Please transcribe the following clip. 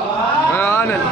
Aynen.